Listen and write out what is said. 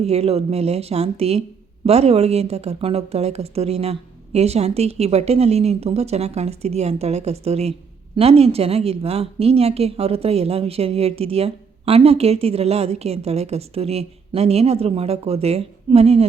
ಹೇಳೋದ್ಮೇಲೆ ಶಾಂತಿ ಬಾರೆ ಒಳಗೆ ಅಂತ ಕರ್ಕೊಂಡೋಗ್ತಾಳೆ ಕಸ್ತೂರಿನ. ಏ ಶಾಂತಿ, ಈ ಬಟ್ಟೆನಲ್ಲಿ ನೀನು ತುಂಬ ಚೆನ್ನಾಗಿ ಕಾಣಿಸ್ತಿದ್ಯಾ ಅಂತಾಳೆ ಕಸ್ತೂರಿ. ನಾನೇನು ಚೆನ್ನಾಗಿಲ್ವಾ? ನೀನು ಯಾಕೆ ಅವ್ರ ಹತ್ರ ಎಲ್ಲ ವಿಷಯ ಹೇಳ್ತಿದ್ಯಾ? ಅಣ್ಣ ಕೇಳ್ತಿದ್ರಲ್ಲ ಅದಕ್ಕೆ ಅಂತಾಳೆ ಕಸ್ತೂರಿ. ನಾನು ಏನಾದರೂ ಮಾಡೋಕ್ಕೋದೆ ಮನೆಯಲ್ಲಿ.